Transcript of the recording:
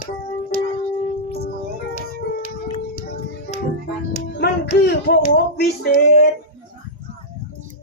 มันคือพระอบวิเศษ